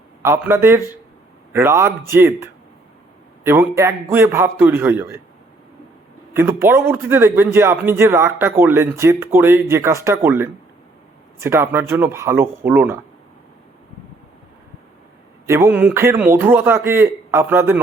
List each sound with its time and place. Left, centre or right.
0.2 s a man's voice: centre
6.3 s a man's voice: centre
15.4 s a man's voice: centre